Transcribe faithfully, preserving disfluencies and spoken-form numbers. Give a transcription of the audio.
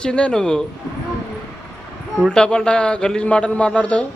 వచ్చిందే నువ్వు ఉల్టా పల్టా గలీజ్ మాటలు మాట్లాడతావు.